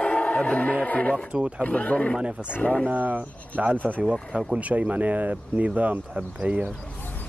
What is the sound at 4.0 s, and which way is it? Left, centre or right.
Speech, centre.